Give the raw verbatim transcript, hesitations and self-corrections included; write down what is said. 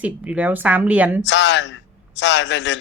สิบอยู่แล้วสามเหรียญ ใช่ใช่เหรียญ